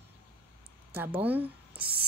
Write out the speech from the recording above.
Tá bom?